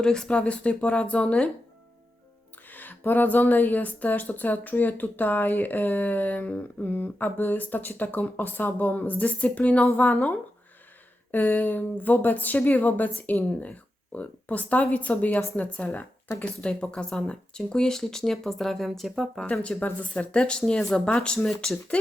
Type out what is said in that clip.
Spraw jest tutaj poradzony. Poradzone jest też to, co ja czuję tutaj, aby stać się taką osobą zdyscyplinowaną wobec siebie, wobec innych. Postawić sobie jasne cele. Tak jest tutaj pokazane. Dziękuję ślicznie, pozdrawiam Cię, papa. Witam Cię bardzo serdecznie. Zobaczmy, czy Ty